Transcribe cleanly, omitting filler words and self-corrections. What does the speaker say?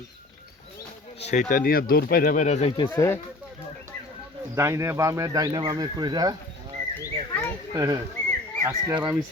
সেইটা নিয়ে দৌড় পাইরা পাইরা যাইতেছে, ডাইনে বামে ডাইনে বামে কইরা। আজকে আর আমি।